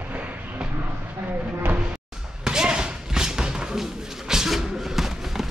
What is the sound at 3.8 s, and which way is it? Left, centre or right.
Music, centre.